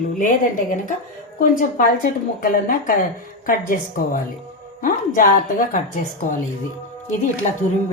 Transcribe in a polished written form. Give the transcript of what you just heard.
లేదంటే కనుక కొంచెం పల్చటి ముక్కలన్నా కట్ చేసుకోవాలి. జాగ్రత్తగా కట్ చేసుకోవాలి. ఇది ఇట్లా తురిమి.